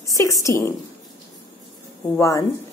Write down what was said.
16. 1,